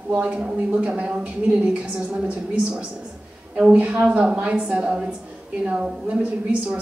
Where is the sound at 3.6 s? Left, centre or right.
Right.